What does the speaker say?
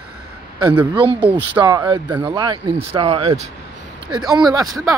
And the rumble started, then the lightning started. It only lasted about